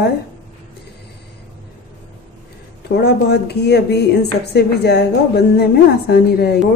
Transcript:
थोड़ा बहुत घी अभी इन सबसे भी जाएगा, बनने में आसानी रहेगी।